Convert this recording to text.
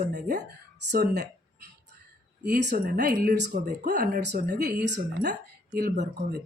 0ಗೆ 0, ಈ ಸೊನ್ನೆನ ಇಲ್ಲಿ ಇಳಿಸ್ಕೋಬೇಕು. 12 ಸೊನ್ನೆಗೆ ಈ ಸೊನ್ನೆನ ಇಲ್ಲಿ ಬರ್ಕೋಬೇಕು.